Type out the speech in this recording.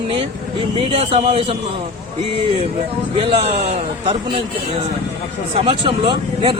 ఈ మీడియా సమావేశం ఈ వీళ్ళ తరపున సమక్షంలో నేను.